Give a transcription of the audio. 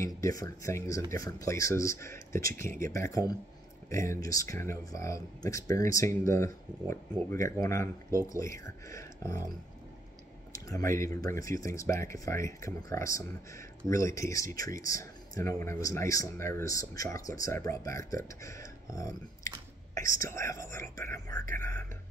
Different things in different places that you can't get back home, and just kind of experiencing what we got going on locally here. I might even bring a few things back if I come across some really tasty treats. I know when I was in Iceland, there was some chocolates I brought back that I still have a little bit I'm working on.